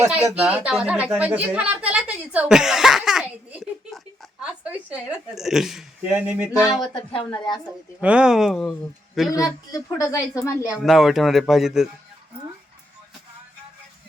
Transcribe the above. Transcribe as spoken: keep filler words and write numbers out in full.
बसलेत ना, काय केली तेव्हा त्या निमित्ताने झाडाची. पण जी कसं आहे? खाणार त्याला त्याची चव कळणार. कशी आहे ती? असा विषय आहे ना त्याचा. त्या निमित्ताने नाव तर ठेवणारे असावे ते. हो, हो, हो, बिलकुल. जीवनात पुढे जायचं म्हणल्यावर. नाव ठेवणारे पाहिजे तर.